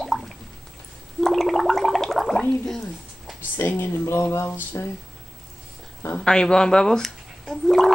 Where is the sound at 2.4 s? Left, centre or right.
Centre.